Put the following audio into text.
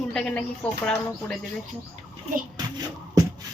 চুলটাকে নাকি কোকড়ানো করে দেবে। দে।